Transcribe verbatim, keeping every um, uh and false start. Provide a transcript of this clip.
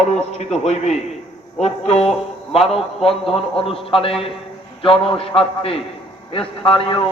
অনুষ্ঠিত হইবে। উক্ত মানববন্ধন অনুষ্ঠানে জনস্বার্থে স্থানীয়।